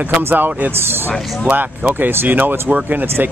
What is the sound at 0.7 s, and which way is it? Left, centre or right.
Speech, right.